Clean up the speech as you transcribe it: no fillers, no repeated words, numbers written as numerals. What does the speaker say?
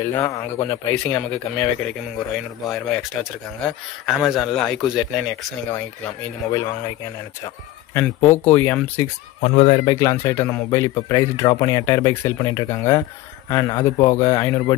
தான். அங்கே கொஞ்சம் ப்ரைஸிங் நமக்கு கம்மியாகவே கிடைக்கும். இங்கே ஒரு 500 ரூபா 1000 ரூபாய் எக்ஸ்ட்ரா வச்சிருக்காங்க. அமேசானில் iQOO Z9X நீங்கள் வாங்கிக்கலாம் இந்த மொபைல் வாங்கிருக்கேன்னு நினச்சா. And Poco M6 9000 ரூபாய்க்கு லான்ச் ஆகிட்டு அந்த மொபைல் இப்போ ப்ரைஸ் ட்ராப் பண்ணி 8000 ரூபாய்க்கு செல் பண்ணிட்டு இருக்காங்க. அண்ட் அது போக 500 ரூபாய்.